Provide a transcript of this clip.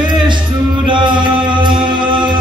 Estudar.